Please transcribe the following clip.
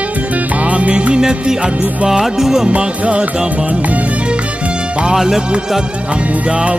මා මෙහි නැති අඩුපාඩුව මකා දමන්න. බාල පුතත් හමුදාව.